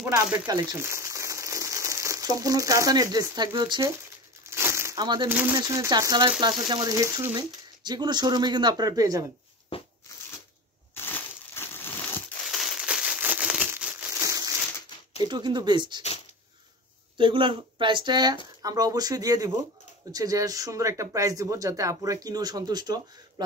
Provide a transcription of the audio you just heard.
সম্পূর্ণ update collection, সম্পূর্ণ কাতানের dress থাকবে হচ্ছে আমাদের নূর ম্যানশনের চারতলায়, প্লাস হচ্ছে আমাদের হেড শোরুমে, যে কোনো শোরুমে কিন্তু আপনারা পেয়ে যাবেন। এটাও কিন্তু বেস্ট। তো এগুলোর প্রাইসটা আমরা অবশ্যই দিয়ে দিব, হচ্ছে যে সুন্দর একটা প্রাইস দিব যাতে আপুরা কিনেও সন্তুষ্ট।